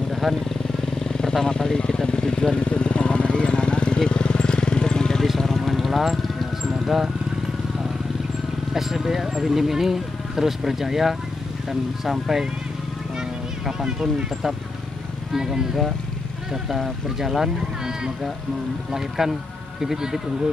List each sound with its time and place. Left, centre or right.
0.1 s vehicle: centre
1.3 s vehicle: centre
5.2 s vehicle: centre
8.7 s speech: centre
13.8 s speech: right
15.3 s speech: centre
17.6 s speech: centre